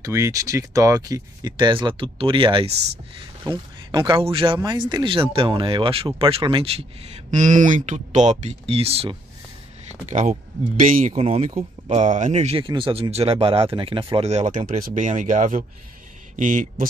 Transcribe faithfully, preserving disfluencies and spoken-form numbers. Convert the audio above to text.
Twitch, TikTok e Tesla Tutoriais. Então é um carro já mais inteligentão, né? Eu acho particularmente muito top isso. Carro bem econômico. A energia aqui nos Estados Unidos ela é barata, né? Aqui na Flórida ela tem um preço bem amigável. E você